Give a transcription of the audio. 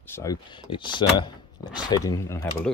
So it's let's head in and have a look.